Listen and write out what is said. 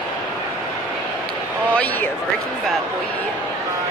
Oh yeah, Breaking Bad, boy.